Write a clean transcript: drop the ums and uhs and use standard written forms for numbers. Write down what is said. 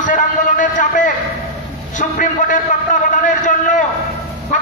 আন্দোলনের চাপে সুপ্রিম কোর্টের তত্ত্বাবধানের জন্য।